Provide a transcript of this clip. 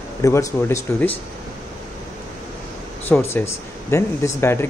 reverse voltage to these sources. Then this battery